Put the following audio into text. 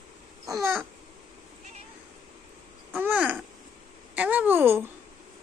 ও মা, ও মা, এ বাবু।